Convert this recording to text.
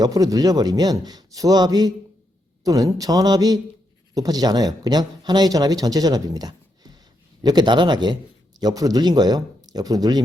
옆으로 늘려버리면 수압이 또는 전압이 높아지지 않아요. 그냥 하나의 전압이 전체 전압입니다. 이렇게 나란하게 옆으로 늘린 거예요. 옆으로 늘리면.